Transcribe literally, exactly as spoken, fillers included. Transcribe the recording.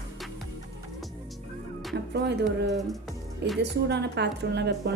அப்புறம் இது ஒரு இது சூடான பாத்திரம்லாம் வைப்போம்.